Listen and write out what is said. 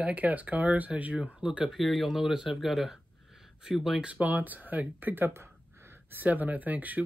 Diecast cars. As you look up here, you'll notice I've got a few blank spots. I picked up 7, I think.